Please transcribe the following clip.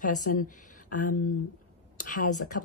Person has a couple